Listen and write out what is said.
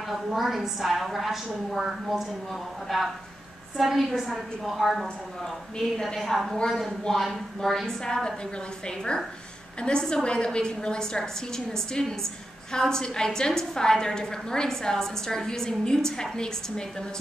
Of learning style, we're actually more multimodal. About 70% of people are multimodal, meaning that they have more than one learning style that they really favor. And this is a way that we can really start teaching the students how to identify their different learning styles and start using new techniques to make them those.